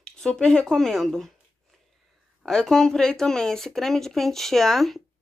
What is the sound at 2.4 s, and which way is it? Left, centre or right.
Speech, centre.